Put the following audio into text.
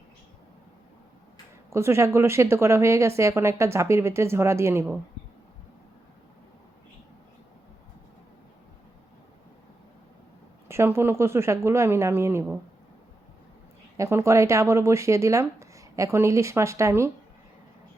কচু শাকগুলো সেদ্ধ করা হয়ে গেছে। এখন একটা ঝাঁপির ভেতরে ঝরা দিয়ে নিব। সম্পূর্ণ কচু শাকগুলো আমি নামিয়ে নিব। এখন কড়াইটা আবারও বসিয়ে দিলাম। এখন ইলিশ মাছটা আমি